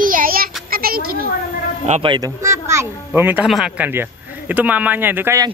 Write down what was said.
Iya ya, katanya gini. Apa itu? Makan. Oh, minta makan dia. Itu mamanya itu kayak yang.